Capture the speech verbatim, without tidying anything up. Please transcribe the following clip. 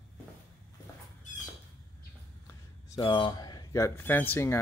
So you got fencing.